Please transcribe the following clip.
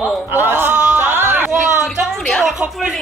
아, 진짜? 와, 둘이 커플이야? 커플링.